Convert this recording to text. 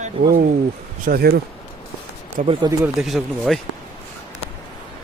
ओ साथीहरू, तपाईँले कति कुरा देखिसक्नुभयो है।